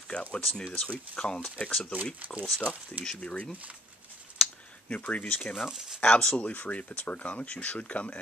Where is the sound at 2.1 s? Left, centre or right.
Right.